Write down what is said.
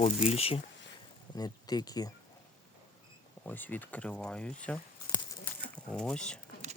Побільші. Вони такі ось відкриваються. Ось.